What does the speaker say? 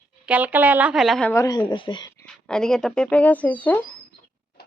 ক্যালকালায় লাফায় লাফায় বড় হয়ে গেছে। আর এদিকে একটা পেঁপে গাছ হয়েছে।